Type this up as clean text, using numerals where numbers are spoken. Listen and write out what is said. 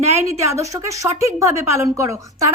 ন্যায় নীতি আদর্শকে সঠিকভাবে পালন করো। তারা।